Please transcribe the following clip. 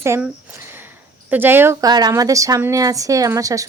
Same. তো যাই হোক, আর আমাদের সামনে আছে আমার শাশুড়ি।